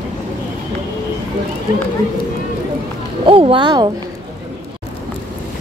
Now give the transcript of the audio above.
Oh wow.